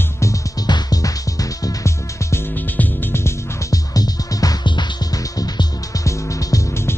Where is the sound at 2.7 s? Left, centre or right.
Left.